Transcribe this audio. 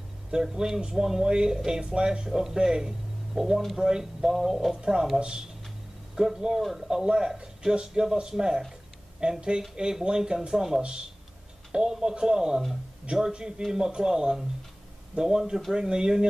There gleams one way a flash of day, but one bright bough of promise. Good Lord, alack, just give us Mac, and take Abe Lincoln from us. Old McClellan, Georgie B. McClellan, the one to bring the Union.